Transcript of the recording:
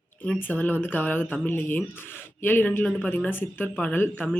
Unit 7ல் வந்து cover ஆகுது தமிழ்லையே. 7.2 வந்து பார்த்திங்கன்னா சித்தர் பாடல் தமிழ்.